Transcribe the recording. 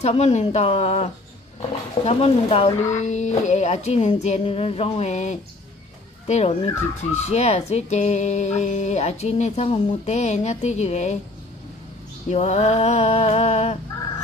Sao mà nên tàu đi ở trên nên tiền nó rong ấy tê rồi nó chỉ xe所以这ở trên này sao mà mua tê nhá tê gì ấy.